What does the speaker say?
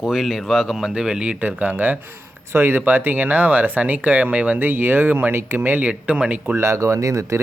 கோயில் நிர்வாகம் வந்து வெளியிட்டிருக்காங்க. ஸோ இது பார்த்திங்கன்னா வர சனிக்கிழமை வந்து 7 மணிக்கு மேல் 8 மணிக்குள்ளாக வந்து இந்த.